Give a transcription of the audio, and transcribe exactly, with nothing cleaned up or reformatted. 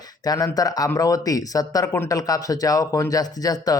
त्यानंतर अमरावती सत्तर क्विंटल कापसाची आवक होऊन जास्तीत जास्त.